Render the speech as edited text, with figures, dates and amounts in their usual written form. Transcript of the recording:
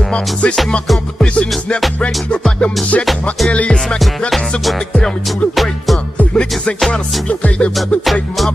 My position, my competition is never ready. Rip like a machete, my alias Machiavelli. So what they tell me through the grapevine. Niggas ain't trying to see me pay, they rather take my.